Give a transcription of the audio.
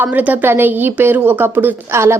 అమృత ప్రణయ్ ఈ పేరు ఒకప్పుడు చాలా